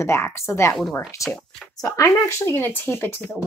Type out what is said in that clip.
The back, so that would work too. So I'm actually going to tape it to the